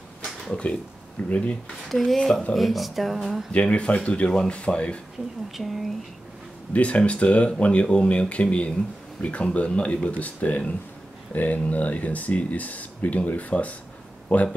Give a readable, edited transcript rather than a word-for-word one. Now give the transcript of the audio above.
Okay, ready? Today Start is the January 5, 2015. 5th of January. This hamster, 1-year-old male, came in recumbent, not able to stand, and you can see it's breathing very fast. What happened?